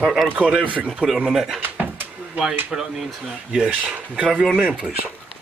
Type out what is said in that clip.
I record everything and put it on the net. Why you put it on the internet? Yes. Can I have your name, please?